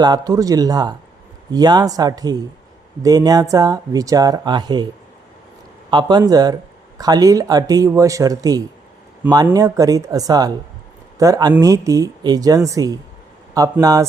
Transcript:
लातूर जिल्हा यासाठी देण्याचा विचार आहे. आपण जर खालील अटी व शर्ती मान्य करीत असाल तर आम्ही ती एजन्सी आपणास.